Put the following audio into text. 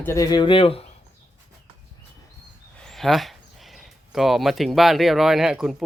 จะได้เร็วๆ ฮะ ก็มาถึงบ้านเรียบร้อยนะฮะคุณปุ้